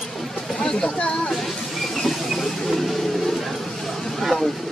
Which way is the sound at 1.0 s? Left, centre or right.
Left.